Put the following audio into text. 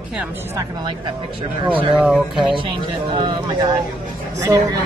Kim, she's not going to like that picture of her. Oh, no, okay. Let me change it. Oh my God. I didn't realize.